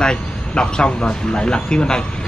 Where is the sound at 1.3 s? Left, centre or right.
Left.